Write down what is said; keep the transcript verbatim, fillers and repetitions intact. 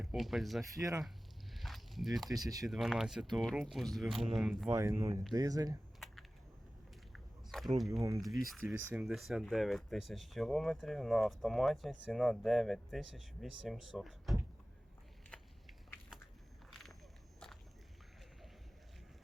Opel Zafira дві тисячі дванадцятого року з двигуном два нуль дизель, з пробігом двісті вісімдесят дев'ять тисяч кілометрів, на автоматі, ціна дев'ять тисяч вісімсот.